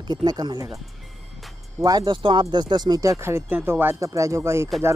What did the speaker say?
कितने का मिलेगा। वायर दोस्तों आप 10-10 मीटर खरीदते हैं तो वायर का प्राइस होगा 1000।